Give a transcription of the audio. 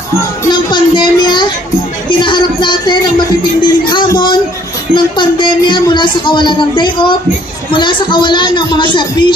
Ng pandemya, kinaharap natin ang matitinding hamon ng pandemya mula sa kawalan ng day off, mula sa kawalan ng mga serbisyo.